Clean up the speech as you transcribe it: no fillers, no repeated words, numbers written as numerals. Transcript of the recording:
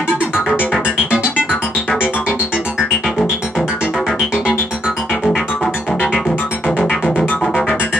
(no speech)